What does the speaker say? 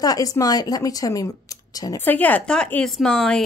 That is my, let me turn it. So yeah, that is my